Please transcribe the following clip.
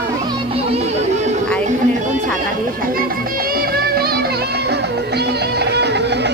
আর এখানে এরকম ছাতা দিয়ে সাজিয়েছে।